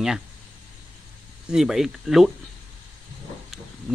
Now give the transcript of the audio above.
Nha. J7 lút.